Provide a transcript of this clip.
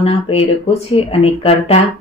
પ્રેરકો છે અને કર્તા.